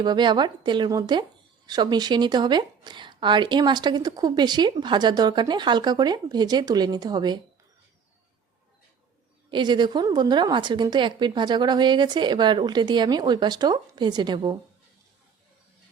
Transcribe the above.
এভাবে আবার তেলের মধ্যে সব মিশিয়ে নিতে হবে। আর এই মাছটা কিন্তু খুব বেশি ভাজার দরকার নেই, হালকা করে ভেজে তুলে নিতে হবে। এই যে দেখুন বন্ধুরা, মাছের কিন্তু এক পিঠ ভাজা করা হয়ে গেছে। এবার উল্টে দিয়ে আমি ওই পাশটাও ভেজে নেব।